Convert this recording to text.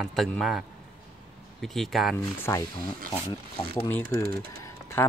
มันตึงมาก วิธีการใส่ของพวกนี้คือถ้า